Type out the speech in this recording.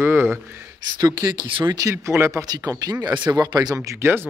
Stocker qui sont utiles pour la partie camping, à savoir par exemple du gaz.